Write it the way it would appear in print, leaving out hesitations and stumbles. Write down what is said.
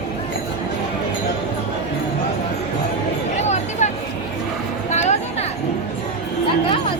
इकडे वरती बघ. चालवतो ना. जा.